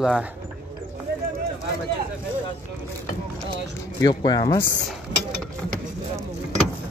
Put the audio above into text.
Yopib qo'yamiz.